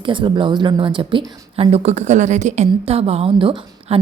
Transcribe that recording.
అసలు బ్లౌజులు ఉండవు అని చెప్పి. అండ్ ఒక్కొక్క కలర్ అయితే ఎంత బాగుందో.